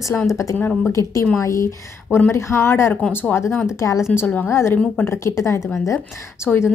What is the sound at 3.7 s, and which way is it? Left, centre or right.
Speech, left.